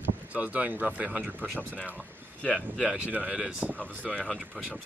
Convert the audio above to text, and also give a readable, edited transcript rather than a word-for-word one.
So I was doing roughly 100 push-ups an hour. Yeah, actually no, it is. I was doing 100 push-ups.